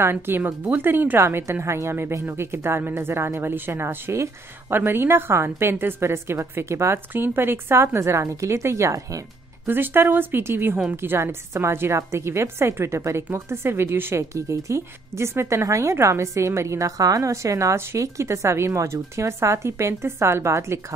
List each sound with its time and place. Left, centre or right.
0.0 s a woman's voice: right
9.7 s a woman's voice: right